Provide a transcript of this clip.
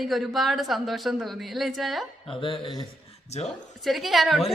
എനിക്ക് ഒരുപാട് സന്തോഷം തോന്നി അല്ലേ ചായ? അതെ ജോ. ശരിക്കും ഞാൻ ഒട്ടും